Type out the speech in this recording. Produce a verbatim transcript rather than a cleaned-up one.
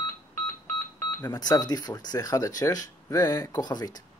במצב default זה אחת עד שש וכוכבית.